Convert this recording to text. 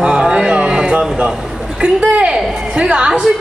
네. 감사합니다. 근데 저희가 아쉽.